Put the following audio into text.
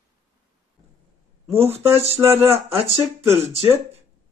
Muhtaçlara açıktır cep.